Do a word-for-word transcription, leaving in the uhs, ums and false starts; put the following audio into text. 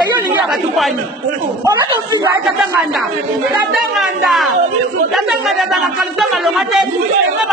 Yo olingi ya bato kwani? Olaki ofinga ye tata nganda, tata nganda, tata nganda azalaka kalisa malonga te.